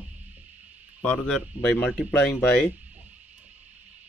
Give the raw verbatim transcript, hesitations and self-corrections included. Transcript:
Further, by multiplying by